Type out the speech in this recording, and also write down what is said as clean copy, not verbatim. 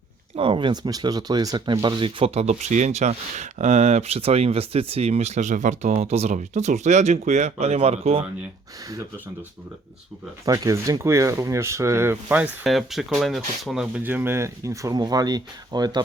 No więc myślę, że to jest jak najbardziej kwota do przyjęcia przy całej inwestycji i myślę, że warto to zrobić. No cóż, to ja dziękuję, panie Marku. Naturalnie i zapraszam do współpracy. Tak jest, dziękuję również Państwu. Przy kolejnych odsłonach będziemy informowali o etapie.